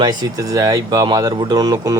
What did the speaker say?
আইসিতে যাই বা মাদারবোর্ডের অন্য কোনো।